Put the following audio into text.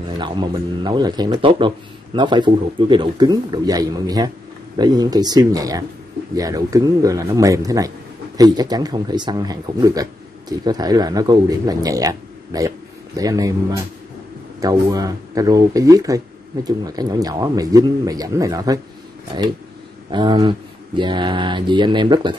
Nọ mà mình nói là khen nó tốt đâu, nó phải phụ thuộc vô cái độ cứng, độ dày mọi người ha. Đối với những cây siêu nhẹ và độ cứng rồi là nó mềm thế này thì chắc chắn không thể săn hàng khủng được rồi, chỉ có thể là nó có ưu điểm là nhẹ, đẹp để anh em câu cá rô, cái giết thôi, nói chung là cái nhỏ nhỏ, mè dinh, mè rảnh này nọ thôi. Đấy. Và vì anh em rất là